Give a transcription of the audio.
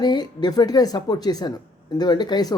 డెఫినెట్గా సపోర్ట్ చేశాను. ఎందుకంటే కనీసం.